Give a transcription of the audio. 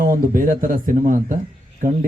ಒಂದು ಬೇರೆ ಥರ ಸಿನಿಮಾ ಅಂತ. ಖಂಡಿತ.